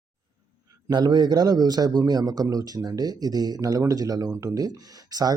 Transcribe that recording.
40 ఎకరాల వ్యవసాయ భూమి అమ్మకంలో వచ్చిందండి. ఇది నల్గొండ జిల్లాలో ఉంటుంది.